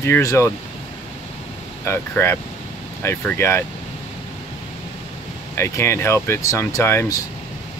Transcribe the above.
Years old. Crap. I forgot. I can't help it sometimes.